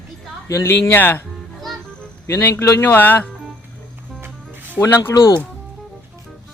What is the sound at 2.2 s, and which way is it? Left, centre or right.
Speech, left.